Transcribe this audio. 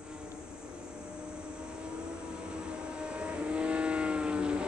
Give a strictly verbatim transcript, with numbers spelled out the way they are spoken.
(no speech)